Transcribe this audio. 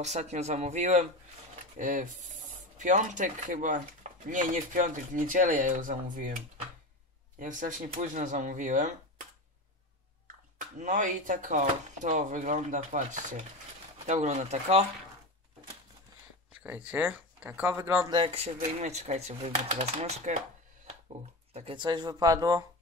Ostatnio zamówiłem. W piątek chyba. Nie, nie w piątek, w niedzielę ja ją zamówiłem. Ja strasznie późno zamówiłem. No i tak o, to wygląda, patrzcie. To wygląda tak o. Czekajcie. Tak o wygląda, jak się wyjmie. Czekajcie, wyjmę teraz myszkę. Takie coś wypadło.